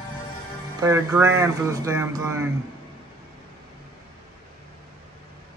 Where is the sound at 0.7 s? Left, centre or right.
Centre.